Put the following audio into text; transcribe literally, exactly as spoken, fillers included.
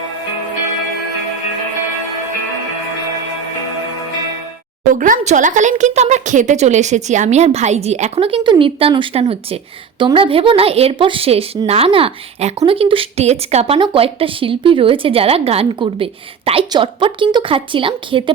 Programme চলাকালীন কিন্তু আমরা খেতে চলে এসেছি, আমি আর ভাইজি। এখনও কিন্তু নৃত্যানুষ্ঠান হচ্ছে, তোমরা ভেবো না এরপর শেষ, না না, এখনও কিন্তু স্টেজ কাঁপানো কয়েকটা শিল্পী রয়েছে যারা গান করবে। তাই চটপট কিন্তু খাচ্ছিলাম, খেতে।